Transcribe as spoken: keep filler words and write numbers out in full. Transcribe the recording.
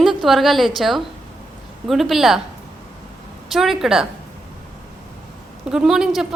ఎందుకు త్వరగా లేచావు? గుండు పిల్ల, చూడు ఇక్కడ. గుడ్ మార్నింగ్ చెప్పు.